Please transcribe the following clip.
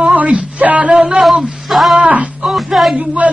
كان ما وصح وساق.